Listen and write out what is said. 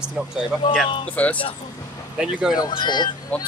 In October. Yeah. The first. Then you're going on tour. On